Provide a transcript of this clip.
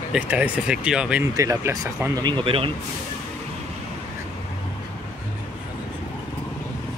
Esta es efectivamente la Plaza Juan Domingo Perón.